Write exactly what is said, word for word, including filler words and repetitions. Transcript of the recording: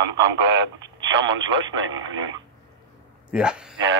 I'm, I'm glad someone's listening. And, Yeah. And